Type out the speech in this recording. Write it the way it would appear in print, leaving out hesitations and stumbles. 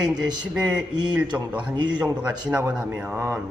이제 12일 정도, 한 2주 정도가 지나고 나면.